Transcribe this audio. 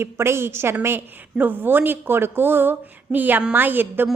ఇప్పుడే ఈ క్షణమే నువ్వు, నీ కొడుకు, నీ అమ్మ ఇద్దరు.